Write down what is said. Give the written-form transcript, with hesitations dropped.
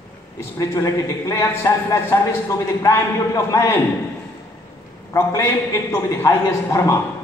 Spirituality declares selfless service to be the prime duty of man. Proclaim it to be the highest dharma.